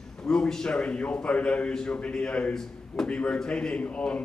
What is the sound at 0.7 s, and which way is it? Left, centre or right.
Speech, left.